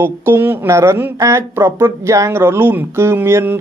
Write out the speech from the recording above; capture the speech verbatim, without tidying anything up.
គង់ណារិនអាចប្រព្រឹត្តយ៉ាងរលូន គឺមាន